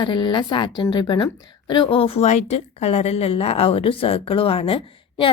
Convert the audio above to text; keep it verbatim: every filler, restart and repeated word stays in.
കളറിലുള്ള സാറ്റിൻ റിബണും ഒരു of white കളറിലുള്ള ആ ഒരു സർക്കിളുമാണ്. ഇനി.